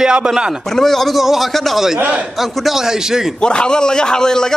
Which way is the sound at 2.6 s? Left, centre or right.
Centre.